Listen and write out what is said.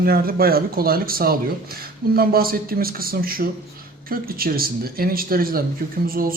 Bayağı bir kolaylık sağlıyor. Bundan bahsettiğimiz kısım şu. Kök içerisinde n dereceden bir kökümüz olsun.